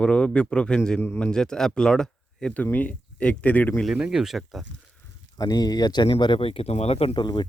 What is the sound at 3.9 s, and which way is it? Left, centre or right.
Speech, centre.